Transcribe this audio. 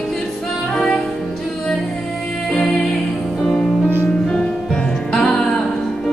Could find a way, but I.